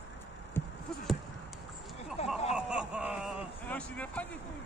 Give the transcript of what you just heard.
역시 내 판이.